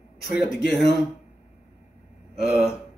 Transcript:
Trade up to get him.